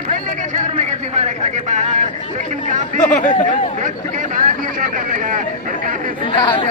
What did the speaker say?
पहले के क्षेत्र में सीमा रेखा के बाहर, लेकिन काफी वक्त के बाद ये चौका लगा और काफी।